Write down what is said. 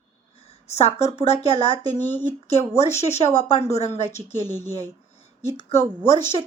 साखरपुडा केला त्यांनी, इतके वर्ष सेवा पांडुरंगाची केलेली आहे, इतकं वर्ष.